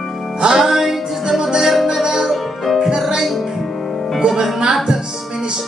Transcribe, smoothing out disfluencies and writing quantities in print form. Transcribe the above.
היינט איז די מאדערנע וועלט קרענק, גובערנאטארס, מיניסטארן.